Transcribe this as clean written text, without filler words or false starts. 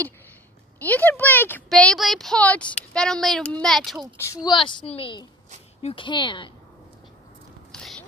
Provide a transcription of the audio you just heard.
You can break Beyblade parts that are made of metal, trust me. You can.